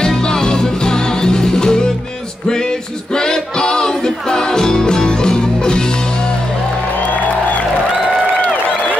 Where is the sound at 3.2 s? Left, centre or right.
Left.